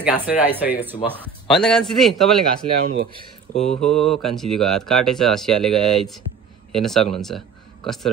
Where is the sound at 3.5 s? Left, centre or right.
Centre.